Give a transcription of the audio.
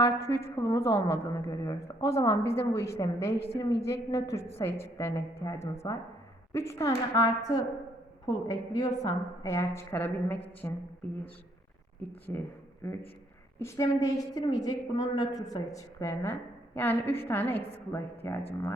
Artı 3 pulumuz olmadığını görüyoruz. O zaman bizim bu işlemi değiştirmeyecek nötr sayı çiftlerine ihtiyacımız var. 3 tane artı pul ekliyorsam eğer çıkarabilmek için 1, 2, 3 işlemi değiştirmeyecek bunun nötr sayı çiftlerine, yani 3 tane eksi pula ihtiyacım var.